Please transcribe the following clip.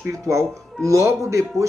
Espiritual logo depois.